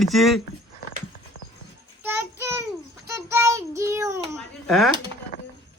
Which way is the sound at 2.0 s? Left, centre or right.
Centre.